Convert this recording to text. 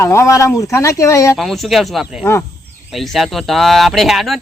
હાલવા વાળા મૂર્ખા ના કહેવાય યાર. પણ હું શું કેવું છું, આપણે હા. પૈસા તો આપણે હેડો.